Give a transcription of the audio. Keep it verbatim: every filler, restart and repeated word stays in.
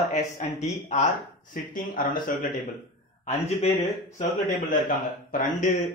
S and T are sitting around circular table. அஞ்சு பேர் circular டேபிள்ல இருக்காங்க. இப்போ ரெண்டு.